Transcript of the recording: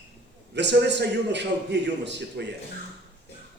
Веселися, юноша, в дні юності твоєї.